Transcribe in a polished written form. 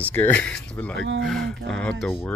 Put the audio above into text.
Scared. It's been like, Oh my I have to work.